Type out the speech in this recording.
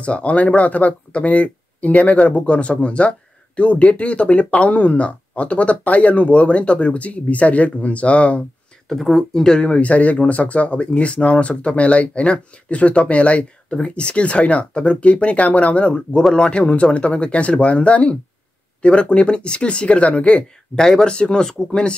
अनलाइनबाट अथवा तपाईँले इन्डियामै गएर बुक गर्न सक्नुहुन्छ। त्यो डेट चाहिँ तपाईँले पाउनुहुन्न, अथवा त पाइहाल्नुभयो भने तपाईँहरूको चाहिँ भिसा रिजेक्ट हुन्छ। तपाईँको इन्टरभ्यूमा भिसा रिजेक्ट हुनसक्छ। अब इङ्ग्लिस नआउन सक्छ तपाईँलाई, होइन? त्यसपछि तपाईँहरूलाई तपाईँको स्किल छैन, तपाईँहरू केही पनि काम गर्न आउँदैन, गोबर लठे हुनुहुन्छ भने तपाईँको क्यान्सल भएन नि त। अनि त्यही भएर कुनै पनि स्किल सिकेर जानु के, ड्राइभर सिक्नुहोस्, कुकम्यान।